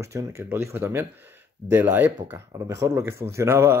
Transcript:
Cuestión que lo dijo también de la época. A lo mejor lo que funcionaba